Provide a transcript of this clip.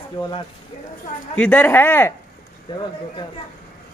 किधर है?